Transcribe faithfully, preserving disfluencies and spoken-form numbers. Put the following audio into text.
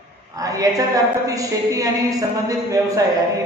याच्यात अर्थ ती शेती आणि संबंधित व्यवसाय आणि.